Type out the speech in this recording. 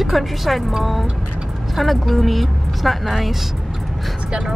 Countryside Mall. It's kind of gloomy. It's not nice. It's gonna